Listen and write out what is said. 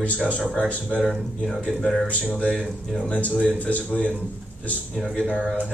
We just got to start practicing better and, getting better every single day, and, mentally and physically, and just, getting our